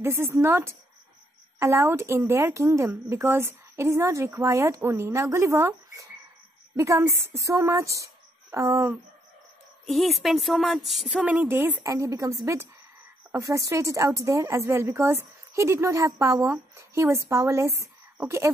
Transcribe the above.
This is not allowed in their kingdom because it is not required only. Now Gulliver becomes so much, he spends so many days, and he becomes a bit frustrated out there as well because he did not have power. He was powerless. Okay,